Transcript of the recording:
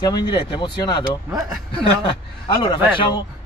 Siamo in diretta, emozionato? No. Allora facciamo.